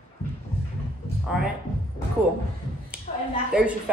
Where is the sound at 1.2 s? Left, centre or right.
Centre.